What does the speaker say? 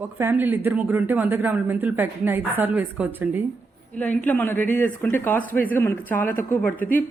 ఒక ఫ్యామిలీలో ఇద్దరు ముగ్గురు ఉంటే 100 గ్రాముల మెంతుల ప్యాకెట్ని 5 సార్లు వేసుకోవచ్చండి. ఇలా ఇంట్లో మనం రెడీ చేసుకుంటే కాస్ట్ వైజ్గా మనకు చాలా తక్కువ పడుతుంది.